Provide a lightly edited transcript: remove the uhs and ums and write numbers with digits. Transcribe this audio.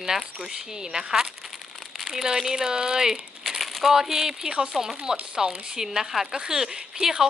นะสกูชี่นะคะ นี่เลยนี่เลย ก็ที่พี่เขาส่งมาทั้งหมด 2 ชิ้นนะคะ ก็คือพี่เขา